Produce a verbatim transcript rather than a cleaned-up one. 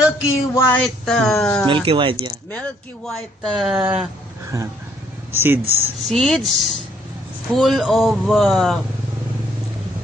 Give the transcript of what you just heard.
Milky white, uh, Milky white, yeah. Milky white uh, Seeds. Seeds full of uh,